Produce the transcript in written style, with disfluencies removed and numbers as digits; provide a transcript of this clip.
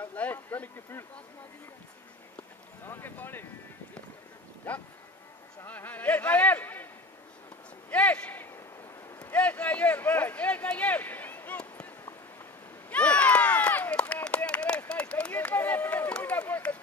Leicht, mit Gefühl. Danke, Pauli. Ja. Ieși la el! Ieși! Ieși la el, bă! Ieși la el! Ieși, bă, repede, că nu-i da voie să.